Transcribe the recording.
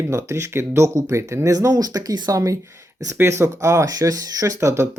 Трішки докупити. Не знову ж такий самий список, а щось та.